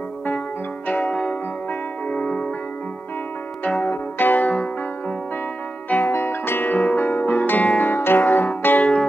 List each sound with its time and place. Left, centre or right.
0.8 s music: left
3.8 s music: left
5.9 s music: left
6.1 s music: left
6.7 s music: left
7.9 s music: left